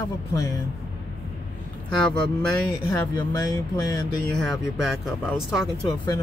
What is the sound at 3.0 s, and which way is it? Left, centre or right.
Speech, centre.